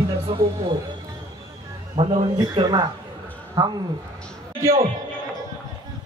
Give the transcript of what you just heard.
दर्शकों को मनोरंजित करना हम क्यों?